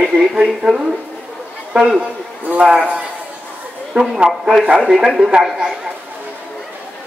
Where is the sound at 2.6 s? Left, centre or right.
Centre.